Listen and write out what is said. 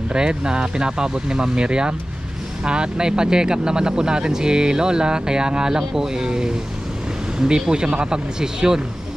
Na pinapabot ni Ma'am Miriam. At naipa-check up naman na po natin si Lola, kaya nga lang po eh hindi po siya makapagdesisyon.